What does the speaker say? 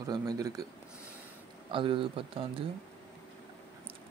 ஒரு இது இருக்குது. அது பார்த்தா வந்து.